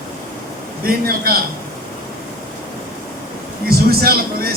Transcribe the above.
దీన్ని ఒక ఈ సువిశాల ప్రదేశం.